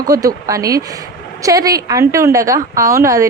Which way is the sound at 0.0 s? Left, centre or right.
Centre.